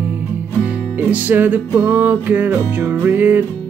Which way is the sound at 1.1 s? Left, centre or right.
Right.